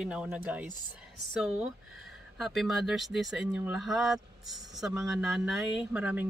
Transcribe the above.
Now na, guys. So, happy Mother's Day sa inyong lahat, sa mga nanay. Maraming